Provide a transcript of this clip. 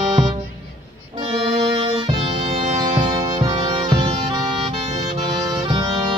(no speech)